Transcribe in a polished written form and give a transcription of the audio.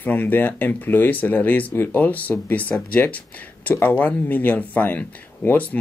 From their employee salaries will also be subject to a 1 million fine. What's